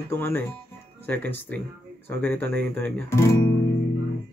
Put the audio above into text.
Itong ano eh, second string. So, ganito na yung tunog niya.